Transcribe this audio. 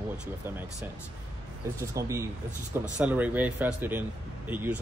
With you, if that makes sense. It's just gonna accelerate way faster than it usually.